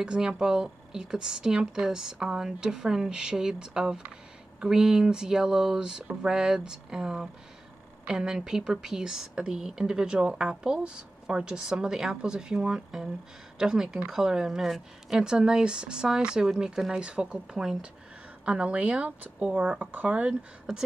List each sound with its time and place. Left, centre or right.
0.0 s a woman's voice: centre